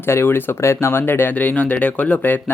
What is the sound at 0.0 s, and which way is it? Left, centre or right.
Speech, left.